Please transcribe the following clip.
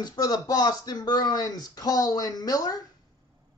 For the Boston Bruins, Colin Miller.